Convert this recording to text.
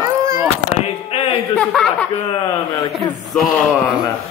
Nossa, Angel chutou a câmera, que zona.